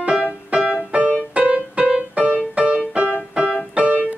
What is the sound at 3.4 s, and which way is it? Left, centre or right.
Keyboard, centre.